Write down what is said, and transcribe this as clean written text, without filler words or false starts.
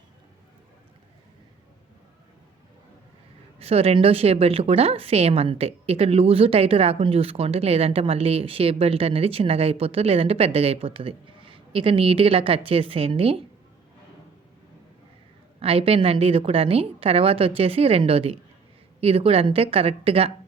So రెండో shape belt కూడా same అంతే. ఇక్కడ లూజు టైట్ రాకుండా చూసుకోండి, లేదంటే మళ్ళీ షేప్ బెల్ట్ అనేది చిన్నగా అయిపోతుంది, లేదంటే పెద్దగా అయిపోతుంది. ఇక నీట్గా ఇలా కట్ చేసేయండి. అయిపోయిందండి ఇది కూడా. తర్వాత వచ్చేసి రెండోది, ఇది కూడా అంతే కరెక్ట్గా.